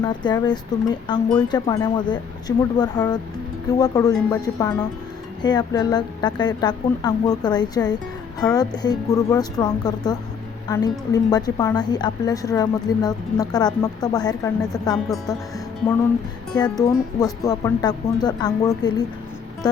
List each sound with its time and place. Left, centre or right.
0.0 s a woman's voice: centre
16.7 s a woman's voice: centre